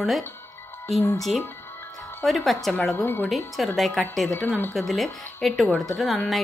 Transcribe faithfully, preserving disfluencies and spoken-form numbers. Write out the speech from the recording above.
ഇഞ്ചിയും ഒരു പച്ചമുളകും കൂടി ചെറുതായി കട്ട് ചെയ്തിട്ട് നമുക്കിതിൽ ഇട്ട് കൊടുത്തിട്ട് നന്നായി.